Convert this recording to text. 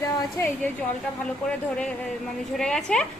দেওয়া আছে, এই যে জলটা ভালো করে ধরে মানে ঝরে গেছে।